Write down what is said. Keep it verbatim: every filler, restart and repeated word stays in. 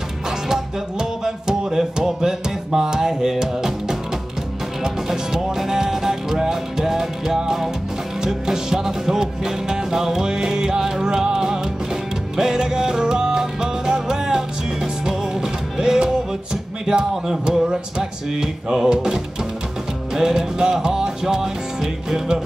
I slugged that love and forty-four beneath my head. Up next morning and I grabbed that gown, took a shot of cocaine and away I run. Made a good run, but I ran too slow. They overtook me down in Juarez, Mexico. Letting the hard joints taking the